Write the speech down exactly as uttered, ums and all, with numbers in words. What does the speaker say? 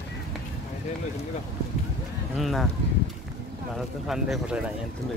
না, ভারতের ফান্ডে ফটো নাই।